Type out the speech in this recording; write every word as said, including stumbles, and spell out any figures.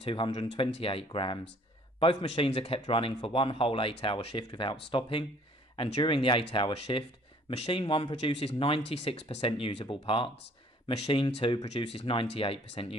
two hundred twenty-eight grams. Both machines are kept running for one whole eight hour shift without stopping, and during the eight hour shift, machine one produces ninety-six percent usable parts, machine two produces ninety-eight percent.